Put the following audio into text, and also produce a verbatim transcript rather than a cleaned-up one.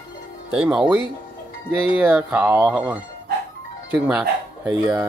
Chảy mũi với khò không à, sưng mặt thì.